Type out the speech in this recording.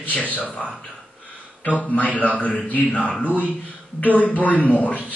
Ce să vadă? Tocmai la grădina lui, doi boi morți.